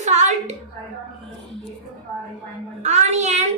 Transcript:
Salt, onion.